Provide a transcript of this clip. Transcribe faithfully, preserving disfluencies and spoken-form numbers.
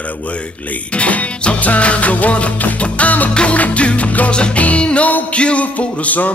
I work late. Sometimes I wonder what I'm gonna do, 'cause there ain't no cure for the summer.